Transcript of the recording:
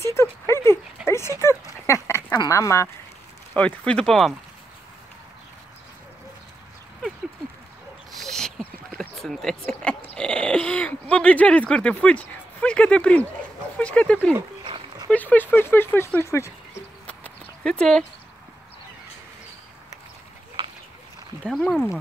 Și tu, haide, hai și tu. Mama. Uite, fugi după mama. Ce urât sunteți. Bă, picioare scurte, fugi, fugi că te prind, fugi că te prind. Fugi, fugi, fugi, fugi, fugi, fugi, fugi. Țâțe. Da, mama.